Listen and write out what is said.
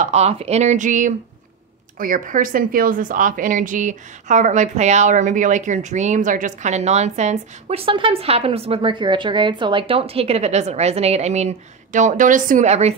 Off energy, or your person feels this off energy, however it might play out, or maybe you're like your dreams are just kind of nonsense, which sometimes happens with Mercury retrograde. So like, don't take it if it doesn't resonate. I mean, don't assume